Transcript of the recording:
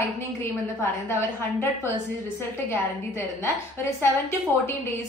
Whitening cream എന്ന് പറയുന്നത് അവർ 100% result guarantee തരുന്ന ഒരു 7 to 14 days.